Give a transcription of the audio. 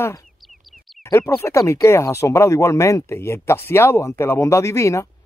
El profeta Miqueas, asombrado igualmente y extasiado ante la bondad divina,